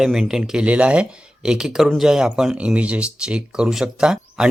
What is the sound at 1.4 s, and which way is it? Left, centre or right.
Speech, centre.